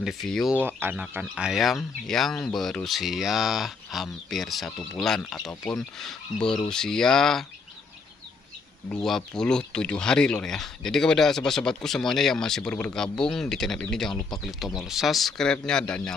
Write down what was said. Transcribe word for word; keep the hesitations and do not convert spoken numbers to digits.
Review anakan ayam yang berusia hampir satu bulan ataupun berusia dua puluh tujuh hari lur ya. Jadi kepada sobat-sobatku semuanya yang masih baru bergabung di channel ini, jangan lupa klik tombol subscribe-nya dan nyalakan.